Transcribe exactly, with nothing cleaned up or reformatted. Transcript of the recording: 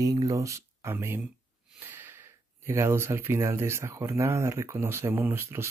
Siglos. Amén. Llegados al final de esta jornada, reconocemos nuestros